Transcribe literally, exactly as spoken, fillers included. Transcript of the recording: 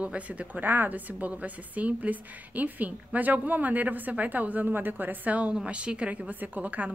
Vai ser decorado, esse bolo vai ser simples, enfim. Mas de alguma maneira você vai estar usando uma decoração, numa xícara que você colocar no